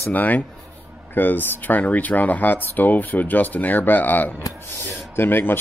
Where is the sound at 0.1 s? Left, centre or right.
Left.